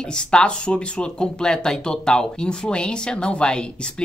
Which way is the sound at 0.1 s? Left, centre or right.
Left.